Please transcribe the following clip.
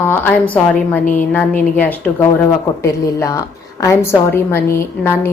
I am sorry Mani, ನಾನು ನಿನಗೆ ಅಷ್ಟು ಗೌರವ ಕೊಟ್ಟಿರಲಿಲ್ಲ. I am sorry Mani, ನಾನು.